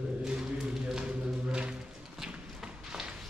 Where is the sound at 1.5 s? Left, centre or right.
Right.